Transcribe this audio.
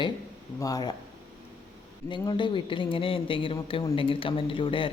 വാഴ. നിങ്ങളുടെ വീട്ടിൽ ഇങ്ങനെ എന്തെങ്കിലുമൊക്കെ ഉണ്ടെങ്കിൽ കമൻറ്റിലൂടെ.